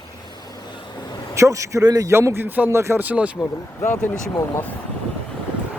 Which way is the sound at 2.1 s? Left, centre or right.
Right.